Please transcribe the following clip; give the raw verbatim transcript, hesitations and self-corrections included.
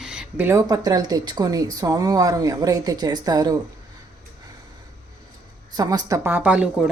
బిలవపత్రాలు తెచ్చుకొని సోమవారం ఎవరైతే చేస్తారో సమస్త పాపాలు కూడా.